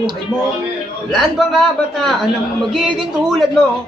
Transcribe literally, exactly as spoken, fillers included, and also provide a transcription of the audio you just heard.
Buhay mo? Ilan bang kabataan ang magiging tulad mo?